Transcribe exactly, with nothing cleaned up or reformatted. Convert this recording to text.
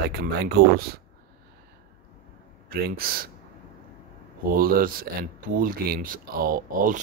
Like mangoes, drinks holders and pool games are also.